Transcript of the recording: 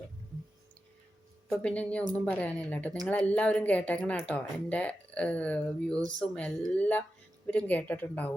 അപ്പോൾ പിന്നെ ഇനി ഒന്നും പറയാനില്ല കേട്ടോ. നിങ്ങളെല്ലാവരും കേട്ടേക്കണം കേട്ടോ. എന്റെ വ്യൂസും എല്ലാവരും കേട്ടിട്ടുണ്ടാവും.